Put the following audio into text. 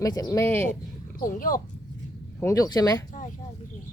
ไม่ใช่ไม่ หงหยก หงหยกใช่ไหม ใช่ใช่พี่